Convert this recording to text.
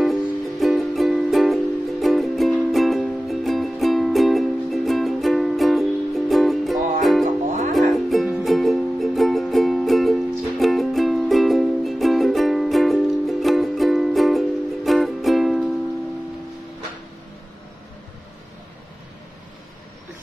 Bò ăn cỏ.